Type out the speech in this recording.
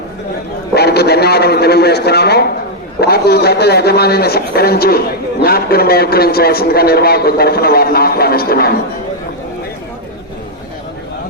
వారికి ధన్యవాదాలు తెలియజేస్తున్నాము. వారి జత యజమానిని సత్కరించి జ్ఞాపకం బహుకరించవలసిందిగా నిర్వాహకుల తరఫున వారిని ఆహ్వానిస్తున్నాము.